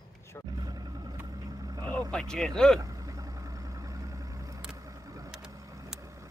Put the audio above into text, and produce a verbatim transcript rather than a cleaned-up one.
Ô, pai tchê.